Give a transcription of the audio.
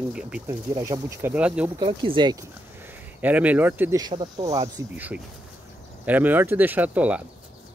Pitangueira, a jabuticaba, ela derruba o que ela quiser aqui. Era melhor ter deixado atolado esse bicho aí. Era melhor ter deixado atolado.